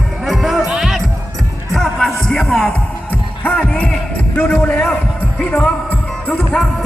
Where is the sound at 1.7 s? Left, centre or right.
Centre.